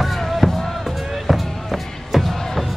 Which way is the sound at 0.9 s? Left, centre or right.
Centre.